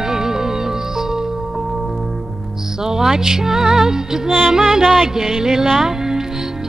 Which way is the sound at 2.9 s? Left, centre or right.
Centre.